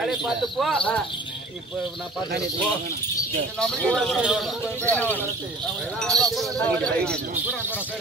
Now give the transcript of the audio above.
பார்த்து போ. இப்போ நான் பார்த்து போ.